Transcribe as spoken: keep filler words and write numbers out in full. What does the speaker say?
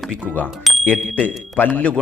പ്പിക്കുക. എട്ട്, പല്ലുകൊണ്ട്.